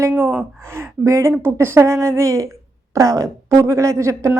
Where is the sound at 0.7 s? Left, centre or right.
Right.